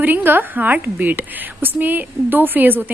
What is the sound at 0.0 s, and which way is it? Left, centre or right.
A woman's voice, right.